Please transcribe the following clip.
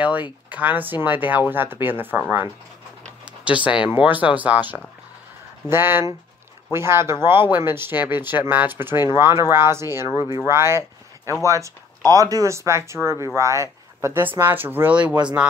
Bayley kind of seemed like they always have to be in the front run. Just saying, more so Sasha. Then we had the Raw Women's Championship match between Ronda Rousey and Ruby Riott, in which, all due respect to Ruby Riott, but this match really was not